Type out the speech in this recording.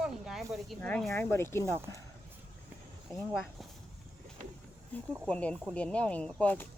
ง่ายบ่ได้กิน ง่ายง่ายบ่ได้กินดอก แต่ยังวะ มันคือขวนเหรียญขวนเหรียญแนวนี้ก็